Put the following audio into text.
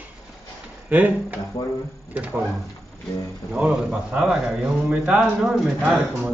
¿Eh? La forma. ¿Qué forma? No, lo que pasaba, que había un metal, ¿no? El metal, como